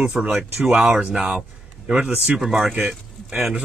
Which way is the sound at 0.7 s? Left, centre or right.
Right.